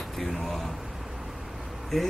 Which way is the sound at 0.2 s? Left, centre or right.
Centre.